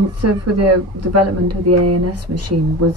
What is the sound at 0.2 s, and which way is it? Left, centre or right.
A woman's voice, right.